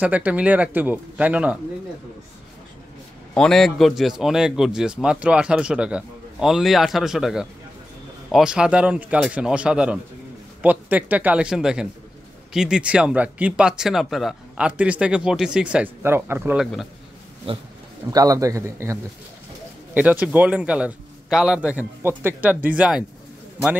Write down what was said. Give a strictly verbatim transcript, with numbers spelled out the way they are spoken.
সাথে একটা মিলিয়ে রাখতে হইব, তাই না? অনেক গর্জিয়াস, অনেক গর্জিয়াস, মাত্র আঠারোশো টাকা, অনলি আঠারোশো টাকা। অসাধারণ কালেকশন, অসাধারণ। প্রত্যেকটা কালেকশন দেখেন কি দিচ্ছি আমরা, কি পাচ্ছেন আপনারা। আটত্রিশ থেকে forty six size, তারাও আর খোলা লাগবে না, আমি কালার দেখে দিই এখান থেকে। এটা হচ্ছে golden colour, colour দেখেন প্রত্যেকটা ডিজাইন মানে।